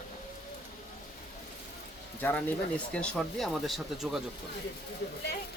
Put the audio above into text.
যারা নেবেন স্ক্রিনশট দিয়ে আমাদের সাথে যোগাযোগ করবেন।